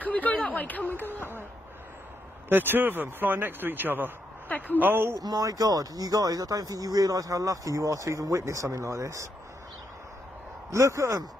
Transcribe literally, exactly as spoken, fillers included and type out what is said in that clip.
Can we go that way? Can we go that way? There's two of them flying next to each other. Dad, can we... Oh my God, you guys, I don't think you realise how lucky you are to even witness something like this. Look at them.